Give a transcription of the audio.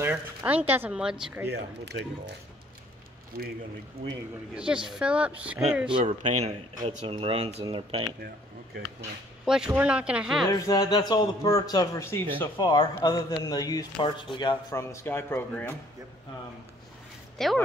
There. I think that's a mud scraper. Yeah, we'll take it off. We ain't gonna get Just Phillips screws. Whoever painted it had some runs in their paint. Yeah. Okay. Well. Which we're not gonna have. So there's that. That's all the parts I've received so far, other than the used parts we got from the Sky program. Yep. They were.